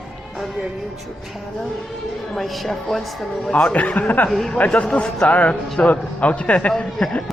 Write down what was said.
Of your YouTube channel. My chef wants to know what's your YouTube. He wants to I just know what's your start. So, okay.